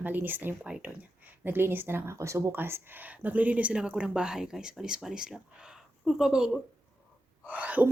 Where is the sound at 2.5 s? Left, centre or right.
Right.